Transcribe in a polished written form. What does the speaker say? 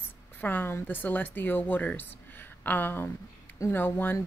from the celestial waters. You know, one